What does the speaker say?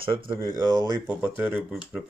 4 LiPo bateriju bi.